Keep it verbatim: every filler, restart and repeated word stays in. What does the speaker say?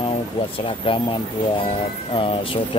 Buat seragaman, buat uh, saudara.